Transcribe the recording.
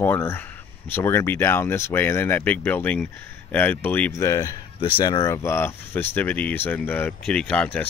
Corner. So we're going to be down this way, and then that big building, I believe the center of festivities and the kitty contest.